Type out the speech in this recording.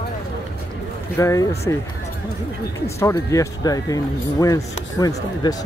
Today, let's see, it started yesterday being Wednesday. This